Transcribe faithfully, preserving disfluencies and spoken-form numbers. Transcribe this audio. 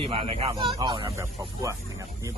ที่มารายการของเขานะแบบครอบครัวนะครับมี